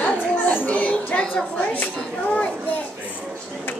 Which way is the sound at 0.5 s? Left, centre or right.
Left.